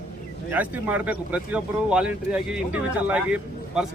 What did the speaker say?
ಜಾಸ್ತಿ ಮಾಡಬೇಕು. ಪ್ರತಿಯೊಬ್ಬರು ವಾಲಂಟ್ರಿ ಆಗಿ, ಇಂಡಿವಿಜುವಲ್ ಆಗಿ.